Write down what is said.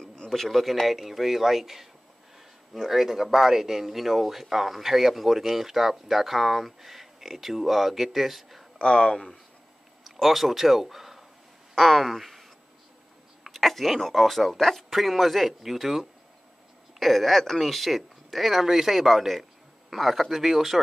what you're looking at and you really like, you know, everything about it, then, you know, hurry up and go to GameStop.com to get this. Also, too, actually, ain't no also. That's pretty much it, YouTube. Yeah, that, I mean, shit. There ain't nothing really to say about that. I'm gonna cut this video short.